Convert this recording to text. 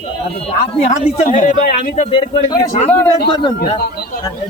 আপনি হাত দিচ্ছেন কেন? ভাই, আমি তো বের করে দিচ্ছি। আপনি বের করবেন কেন?